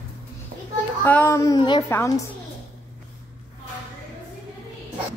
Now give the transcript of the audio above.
They're fountains.